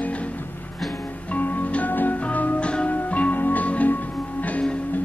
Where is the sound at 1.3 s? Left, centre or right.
Left.